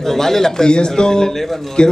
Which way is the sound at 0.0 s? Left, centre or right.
Centre.